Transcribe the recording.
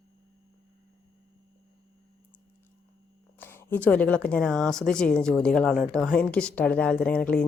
ഈ ജോലികളൊക്കെ ഞാൻ ആസ്വദിച്ച് ചെയ്യുന്ന ജോലികളാണ് കേട്ടോ. എനിക്കിഷ്ടമാണ് രാവിലെ തന്നെ ഇങ്ങനെ ക്ലീൻ.